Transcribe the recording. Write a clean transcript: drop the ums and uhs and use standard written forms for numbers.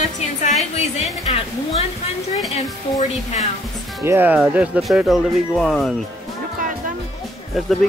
Left-hand side weighs in at 140 pounds. Yeah, there's the turtle, the big one. Look at them. There's the big